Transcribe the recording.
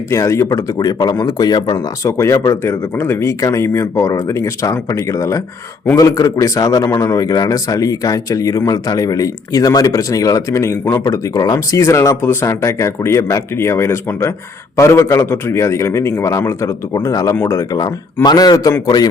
அதிகப்படுத்தக்கூடிய பழம் வந்து கொய்யாப்பழம் தான். ஸோ கொய்யாப்பழத்தை எடுத்துக்கொண்டு அந்த வீக்கான இம்யூன் பவர் வந்து நீங்கள் ஸ்ட்ராங் பண்ணிக்கிறதால உங்களுக்கு இருக்கக்கூடிய சாதாரணமான நோய்களான சளி, காய்ச்சல், இருமல், தலைவலி இந்த மாதிரி பிரச்சனைகள் எல்லாத்தையுமே நீங்கள் குணப்படுத்திக் கொள்ளலாம். சீசனலாக புதுசாக அட்டாக் ஆகக்கூடிய பாக்டீரியா, வைரஸ் போன்ற பருவகால தொற்று வியாதிகளுமே நீங்கள் வராமல் தடுத்துக்கொண்டு நலமோடு இருக்கலாம். மன அழுத்தம் குறையும்.